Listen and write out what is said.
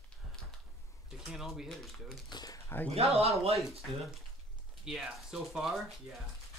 They can't all be hitters, dude. We got a lot of whites, dude. Yeah, so far, yeah.